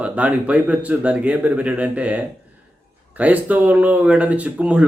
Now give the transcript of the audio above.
దానికి పైపెచ్చు దానికి ఏం పేరు పెట్టాడంటే క్రైస్తవుల్లో వేడని చిక్కుముళ్ళు.